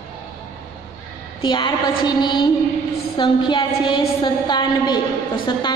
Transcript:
ત્યાર પછીની સંખ્યા છે 97. તો 97.